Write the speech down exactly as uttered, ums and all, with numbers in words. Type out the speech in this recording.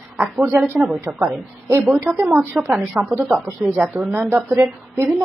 এক পর্যালোচনা বৈঠক করেন। এই বৈঠকে মৎস্য, প্রাণী সম্পদ ও তপশিলি জাতি উন্নয়ন দপ্তরের বিভিন্ন।